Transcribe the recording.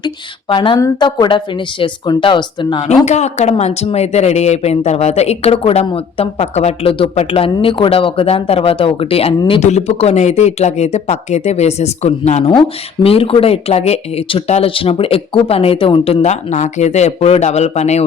పనంతా కూడా ఫినిష్ చేసుకుంటా వస్తున్నాను. ఇంకా అక్కడ మంచం అయితే రెడీ అయిపోయిన తర్వాత ఇక్కడ కూడా మొత్తం పక్క బట్టలు, దుప్పట్లు అన్ని కూడా ఒకదాని తర్వాత ఒకటి అన్ని దులుపుకొని అయితే ఇట్లాగైతే పక్కైతే వేసేసుకుంటున్నాను. మీరు కూడా ఇట్లాగే చుట్టాలు వచ్చినప్పుడు ఎక్కువ పని అయితే ఉంటుందా? నాకైతే ఎప్పుడూ డబల్ పనే.